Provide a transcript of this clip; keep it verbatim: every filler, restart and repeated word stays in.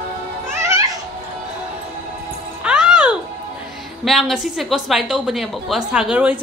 ꯃꯌꯥꯝ ꯉꯁꯤꯁꯦꯀꯣ ꯁꯨꯃꯥꯏꯅ ꯇꯧꯕꯅꯦꯕꯀꯣ ꯁꯥꯒꯔ ꯍꯣꯏ।